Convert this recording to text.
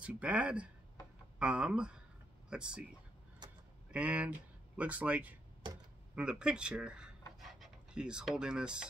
Too bad. Let's see. And looks like in the picture, he's holding this.